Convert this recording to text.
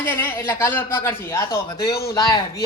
છે ને એટલે કલર પકડશે. આ તો બધું એવું લાય.